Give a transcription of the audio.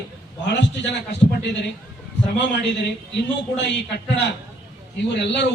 ಬಹಳಷ್ಟು ಜನ ಕಷ್ಟಪಟ್ಟಿದ್ದೀರಿ, ಶ್ರಮ ಮಾಡಿದಿರಿ. ಇನ್ನೂ ಕೂಡ ಈ ಕಟ್ಟಡ ಇವರೆಲ್ಲರೂ.